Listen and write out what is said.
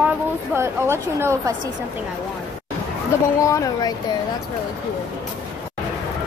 Marvels, but I'll let you know if I see something I want. The Moana right there, that's really cool.